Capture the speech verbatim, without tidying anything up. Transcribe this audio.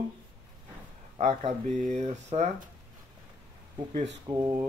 A cabeça, o pescoço.